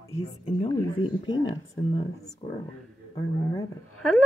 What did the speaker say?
He's eating peanuts in the squirrel or in the rabbit. Hello.